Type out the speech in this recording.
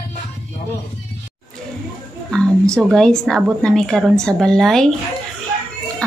So guys, naabot na mi karon sa balay.